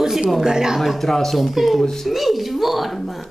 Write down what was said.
Și cu găleata. Mai tras un picuț. Nici vorbă.